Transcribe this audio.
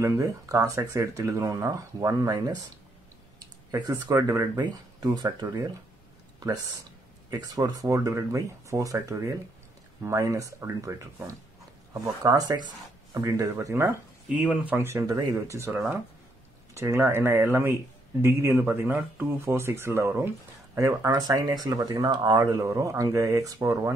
இதுலேருந்து cos X எடுத்து எழுதணும்னா 1 minus x square divide by 2 factorial plus x power 4 divide by 4 factorial minus அப்படின்னு போயிட்டுருக்கோம். அப்போ காஸ் எக்ஸ் அப்படின்றது பார்த்தீங்கன்னா ஈவன் ஃபங்க்ஷன்றதை இதை வச்சு சொல்லலாம், சரிங்களா? ஏன்னா எல்லாமே டிகிரி வந்து பார்த்தீங்கன்னா 2, 4, 6இல் வரும். அதே ஆனால் சைன் எக்ஸில் பார்த்தீங்கன்னா ஆடில் வரும். அங்கே எக்ஸ் பவர் 1.